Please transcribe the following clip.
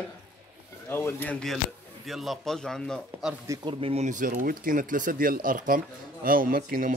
ها هو ال lien ديال la page، عندنا أرض ديكور ميموني 08. كاينه ثلاثة ديال الأرقام، ها هما كاينه.